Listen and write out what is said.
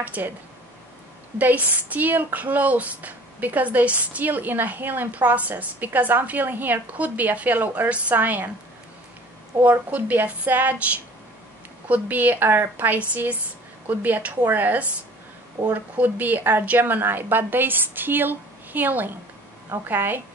They still closed because they still in a healing process. Because I'm feeling here could be a fellow earth sign, or could be a Sag, could be a Pisces, could be a Taurus, or could be a Gemini, but they still healing, okay?